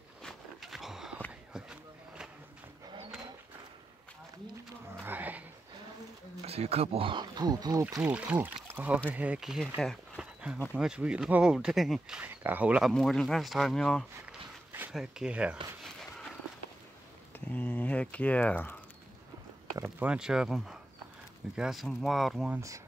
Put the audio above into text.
All right. I see a couple. Pull, pull, pull, pull. Oh, heck yeah. How much we, oh, dang. Got a whole lot more than last time, y'all. Heck yeah. Dang, heck yeah. Got a bunch of them. We got some wild ones.